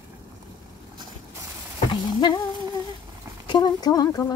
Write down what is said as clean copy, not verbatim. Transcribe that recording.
Ayan na. Kalang, kalang, kalang.